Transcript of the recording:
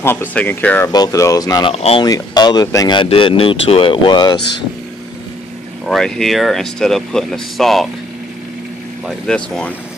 Pump is taking care of both of those. Now the only other thing I did new to it was right here, instead of putting a caulk like this one,